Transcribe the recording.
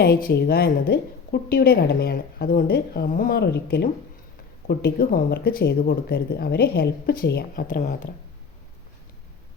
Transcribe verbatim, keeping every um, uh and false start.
ചെയ്യുക എന്നത് കുട്ടിയുടെ കടമയാണ്. അതുകൊണ്ട് അമ്മമാർ ഒരിക്കലും കുട്ടിക്ക് ഹോംവർക്ക് ചെയ്തു കൊടുക്കരുത്. അവരെ ഹെൽപ്പ് ചെയ്യാം, അത്രമാത്രം.